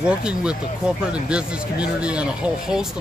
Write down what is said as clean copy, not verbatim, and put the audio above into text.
Working with the corporate and business community and a whole host of